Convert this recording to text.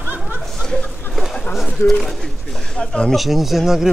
A mi się nic nie nagrywa.